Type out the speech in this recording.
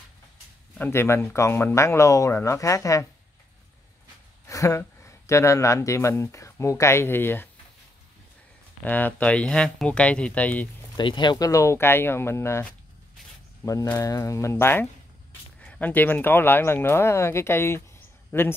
Anh chị mình, còn mình bán lô là nó khác ha. Cho nên là anh chị mình mua cây thì tùy ha, mua cây thì tùy theo cái lô cây mà mình bán. Anh chị mình coi lại lần nữa cái cây linh.